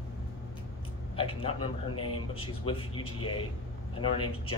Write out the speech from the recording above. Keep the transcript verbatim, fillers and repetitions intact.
I cannot remember her name, but she's with U G A. I know her name's Jen.